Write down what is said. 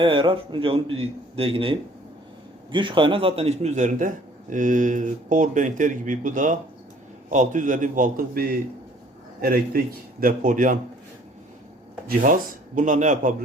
Yarar? Önce onu bir değineyim. Güç kaynağı zaten ismi üzerinde. Power bankler gibi bu da 650 voltluk bir elektrik depolayan cihaz. Bunlar ne yapabilir?